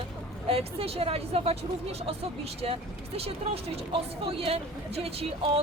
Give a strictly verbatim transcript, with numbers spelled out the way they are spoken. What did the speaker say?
Chce się realizować również osobiście, chce się troszczyć o swoje dzieci, o